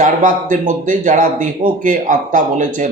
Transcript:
চার্বাকদের মধ্যে যারা দেহকে আত্মা বলেছেন।